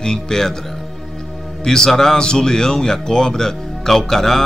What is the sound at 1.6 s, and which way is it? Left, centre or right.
Speech, centre.